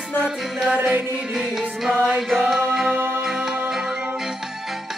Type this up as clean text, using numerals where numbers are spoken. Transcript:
Nothing that I need, He is my God.